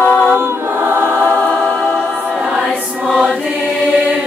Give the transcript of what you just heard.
Stai små.